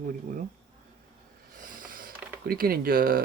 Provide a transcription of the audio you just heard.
그리고요. 그렇게는 이제.